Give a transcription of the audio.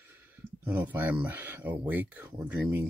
I don't know if I'm awake or dreaming.